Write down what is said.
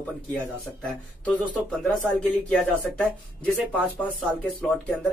Open किया जा सकता है। तो दोस्तों 15 साल के लिए किया जा सकता है, जिसे 5-5 साल के स्लॉट के अंदर।